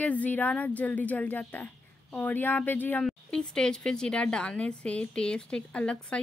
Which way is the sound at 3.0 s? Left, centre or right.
Centre.